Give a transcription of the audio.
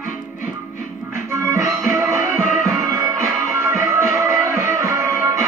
(no speech)